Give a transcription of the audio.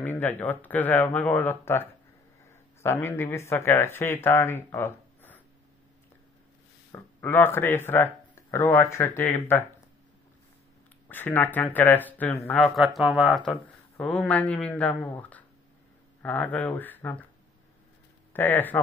Mindegy, ott közel megoldották. Aztán mindig vissza kellett sétálni a lakrészre, rohadt sötétbe, sineken keresztül, megakadtam a válton. Hú, mennyi minden volt. Drága jó Istenem. Teljes nap.